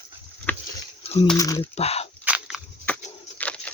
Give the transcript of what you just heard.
มีหรือเปล่า